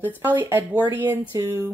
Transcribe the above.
It's probably Edwardian to